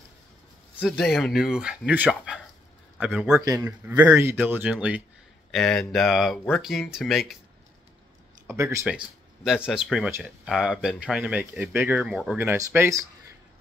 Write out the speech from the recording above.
It's a day of a new shop. I've been working very diligently and working to make a bigger space. That's pretty much it. I've been trying to make a bigger, more organized space.